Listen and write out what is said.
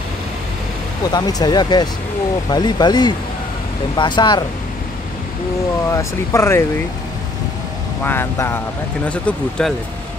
Oh, Tamijaya guys. Oh, Bali, Bali. Denpasar. Wah, sleeper ya kuwi. Mantap. Dina Setu budal ya.